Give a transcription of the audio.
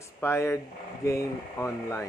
Expired game online.